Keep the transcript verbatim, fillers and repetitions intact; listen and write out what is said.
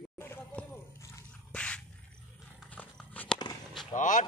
Shot.